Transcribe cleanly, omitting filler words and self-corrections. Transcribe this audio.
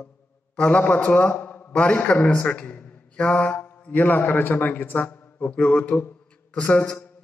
पालापाचोळा बारीक करण्यासाठी ह्या एल आकाराच्या नांगीचा उपयोग होतो. तसंच.